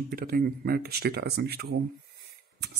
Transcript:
Wieder denken, mehr steht da also nicht rum.